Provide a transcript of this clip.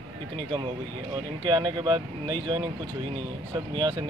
इतनी कम हो गई है और इनके आने के बाद नई ज्वाइनिंग कुछ हुई नहीं है, सब यहाँ से।